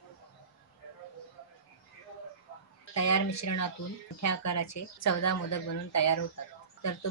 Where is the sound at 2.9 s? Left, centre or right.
Left.